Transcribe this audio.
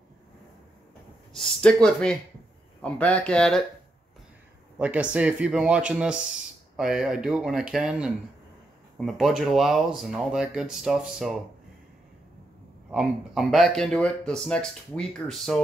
Stick with me. I'm back at it. Like I say, if you've been watching this, I do it when I can and when the budget allows and all that good stuff. So I'm back into it this next week or so.